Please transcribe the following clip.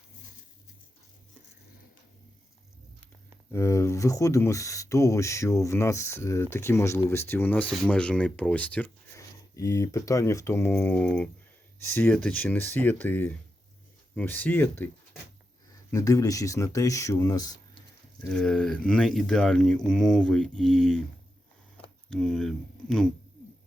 Виходимо з того, що в нас такі можливості, у нас обмежений простір. І питання в тому, сіяти чи не сіяти, ну, сіяти, не дивлячись на те, що у нас не ідеальні умови і ну,